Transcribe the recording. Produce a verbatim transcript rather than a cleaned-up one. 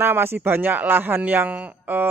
Masih banyak lahan yang eh,